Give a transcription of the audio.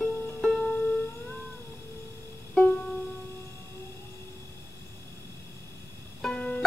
(no speech)